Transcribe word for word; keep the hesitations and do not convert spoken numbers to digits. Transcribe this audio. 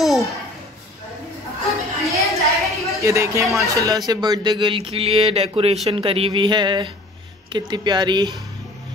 ये देखें माशाल्लाह से बर्थडे गर्ल के लिए डेकोरेशन करी हुई है, कितनी प्यारी।